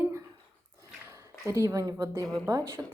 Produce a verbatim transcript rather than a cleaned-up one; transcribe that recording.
Рівень води ви бачите.